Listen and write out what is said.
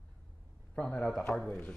Found that out the hard way as a